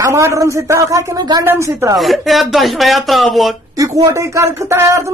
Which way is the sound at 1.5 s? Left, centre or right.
Right.